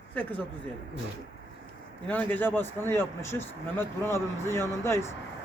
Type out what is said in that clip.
8.30 diyelim. İnanın gece baskını yapmışız. Mehmet Duran abimizin yanındayız.